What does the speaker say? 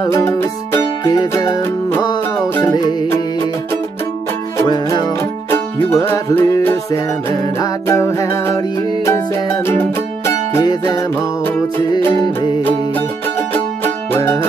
Give them all to me. Well, you would lose them and I'd know how to use them. Give them all to me. Well,